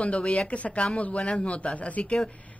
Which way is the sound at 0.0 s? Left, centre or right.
Left.